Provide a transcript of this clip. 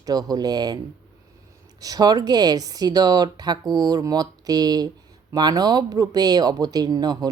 হলেন। স্বর্গের শ্রীধর ঠাকুর মর্ত্যে মানবরূপে অবতীর্ণ।